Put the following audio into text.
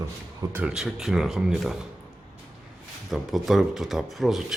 호텔 체크인을 합니다. 일단 보따리부터 다 풀어서.